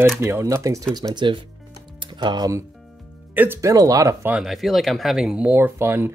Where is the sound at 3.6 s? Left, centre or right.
Right.